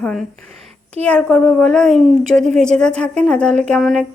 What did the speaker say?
কী আর করবো বলো, যদি ভেজেদা থাকে না তাহলে কেমন।